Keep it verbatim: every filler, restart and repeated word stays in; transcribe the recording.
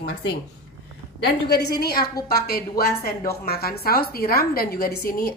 Masing-masing. Dan juga di sini aku pakai dua sendok makan saus tiram dan juga di sini.